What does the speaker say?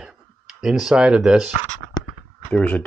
Inside of this, there is a